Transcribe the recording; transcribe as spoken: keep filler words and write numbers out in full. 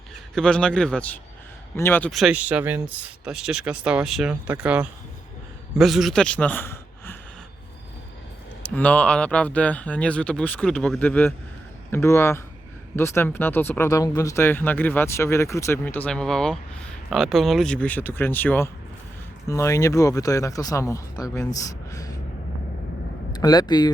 Chyba że nagrywać. Nie ma tu przejścia, więc ta ścieżka stała się taka bezużyteczna. No, a naprawdę niezły to był skrót, bo gdyby była dostępna, to co prawda mógłbym tutaj nagrywać, o wiele krócej by mi to zajmowało, ale pełno ludzi by się tu kręciło. No i nie byłoby to jednak to samo, tak więc lepiej.